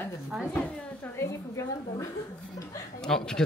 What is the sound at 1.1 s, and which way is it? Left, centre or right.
Speech, left.